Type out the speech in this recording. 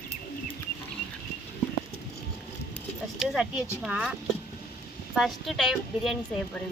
First சட்டி வச்சுக்கலாம். First time biryani செய்ய போகிறேன்.